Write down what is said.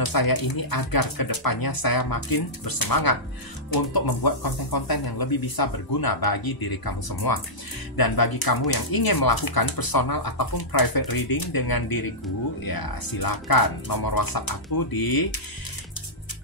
Saya ini agar kedepannya saya makin bersemangat untuk membuat konten-konten yang lebih bisa berguna bagi diri kamu semua. Dan bagi kamu yang ingin melakukan personal ataupun private reading dengan diriku, ya silakan. Nomor WhatsApp aku di